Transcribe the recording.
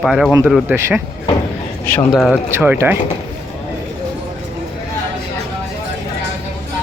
পায়রা বন্দরের উদ্দেশ্যে সন্ধ্যা 6টায়।